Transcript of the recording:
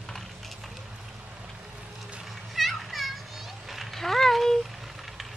Hi.